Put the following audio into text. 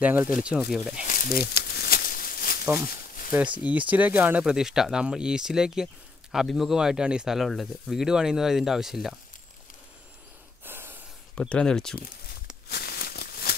ഞങ്ങൾ തെളിച്ച് നോക്കി ഇവിടെ. ദേ ഇപ്പം ഈസ്റ്റിലേക്കാണ് പ്രതിഷ്ഠ. നമ്മൾ ഈസ്റ്റിലേക്ക് അഭിമുഖമായിട്ടാണ് ഈ സ്ഥലം ഉള്ളത്. വീട് പണിയുന്നത് ഇതിന്റെ ആവശ്യമില്ല. അപ്പോൾ ഇത്രയും തെളിച്ചു.